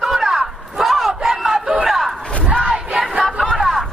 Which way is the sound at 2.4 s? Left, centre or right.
Right.